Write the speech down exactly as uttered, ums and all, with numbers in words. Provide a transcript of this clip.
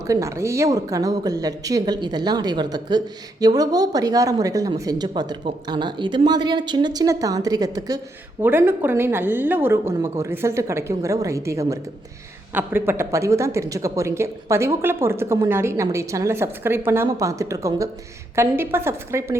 நிறைய ஒரு கனவுகள், லட்சியங்கள் இதெல்லாம் அடைவதற்கு எவ்வளவோ பரிகார முறைகள் நம்ம செஞ்சு பார்த்துருப்போம். ஆனால் இது மாதிரியான சின்ன சின்ன தாந்திரிகத்துக்கு உடனுக்குடனே நல்ல ஒரு நமக்கு ஒரு ரிசல்ட் கிடைக்குங்கிற ஒரு ஐதீகம் இருக்குது. அப்படிப்பட்ட பதிவு தான் தெரிஞ்சுக்க போகிறீங்க. பதிவுக்குள்ளே போகிறதுக்கு முன்னாடி நம்முடைய சேனலை சப்ஸ்கிரைப் பண்ணாமல் பார்த்துட்டு இருக்கவங்க கண்டிப்பாக சப்ஸ்கிரைப் பண்ணி.